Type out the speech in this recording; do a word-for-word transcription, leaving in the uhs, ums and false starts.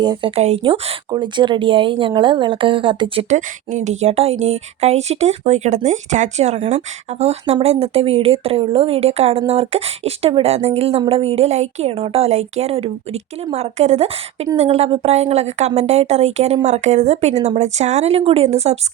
ഒക്കെ കഴിഞ്ഞു, കുളിച്ച് റെഡിയായി ഞങ്ങൾ വിളക്കൊക്കെ കത്തിച്ചിട്ട് ഇങ്ങനെ ഇരിക്കുക കേട്ടോ. ഇനി കഴിച്ചിട്ട് പോയി കിടന്ന് ചാച്ചി ഉറങ്ങണം. അപ്പോൾ നമ്മുടെ ഇന്നത്തെ വീഡിയോ ഇത്രയേ ഉള്ളൂ. വീഡിയോ കാണുന്നവർക്ക് ഇഷ്ടപ്പെടുകയാണെങ്കിൽ നമ്മുടെ വീഡിയോ ലൈക്ക് ചെയ്യണം കേട്ടോ. ലൈക്ക് ചെയ്യാൻ ഒരു ഒരിക്കലും മറക്കരുത്. പിന്നെ നിങ്ങളുടെ അഭിപ്രായങ്ങളൊക്കെ കമൻറ്റായിട്ട് അറിയിക്കാനും മറക്കരുത്. പിന്നെ നമ്മുടെ ചാനലും കൂടി ഒന്ന് സബ്സ്ക്രൈബ്.